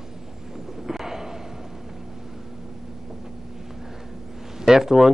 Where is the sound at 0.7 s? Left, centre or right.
Centre.